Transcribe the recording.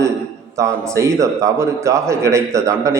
தான் செய்த தவறுக்காக கிடைத்த தண்டனை.